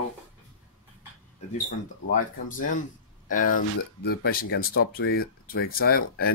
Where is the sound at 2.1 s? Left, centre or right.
Left.